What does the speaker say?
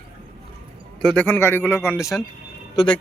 তো দেখুন গাড়িগুলোর কন্ডিশন। তো।